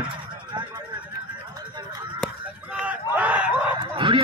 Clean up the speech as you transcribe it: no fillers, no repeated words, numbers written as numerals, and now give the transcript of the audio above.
और।